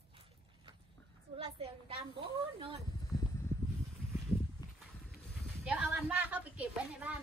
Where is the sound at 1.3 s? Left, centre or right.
Centre.